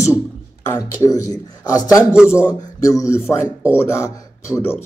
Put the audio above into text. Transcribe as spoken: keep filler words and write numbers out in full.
And kerosene. As time goes on, they will refine other products.